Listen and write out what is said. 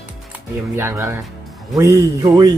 มียางแล้วไงอุ้ยอุ้ย